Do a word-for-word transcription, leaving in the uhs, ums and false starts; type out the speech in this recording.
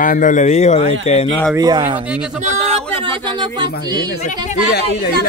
Cuando le dijo de que no había... No, pero eso no fue así. Y de, y de ahí.